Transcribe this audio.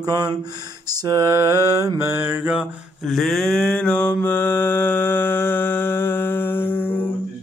Σε μεγαλύνομεν.